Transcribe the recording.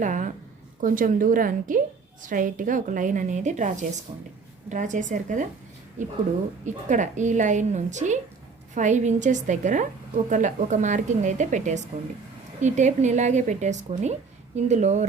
ఇలా కొంచెం దూరానికి స్ట్రైట్గా ఒక లైన్ అనేది డ్రా చేసుకోండి. డ్రా చేశారు కదా. ఇప్పుడు ఇక్కడ ఈ లైన్ నుంచి 5 ఇంచెస్ దగ్గర ఒక మార్కింగ్ అయితే పెట్టేసుకోండి. ఈ టేప్ని ఇలాగే పెట్టేసుకొని ఇందులో